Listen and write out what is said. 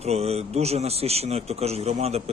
Дуже насичено, як то кажуть, громада.